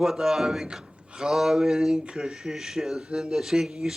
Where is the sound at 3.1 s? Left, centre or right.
Centre.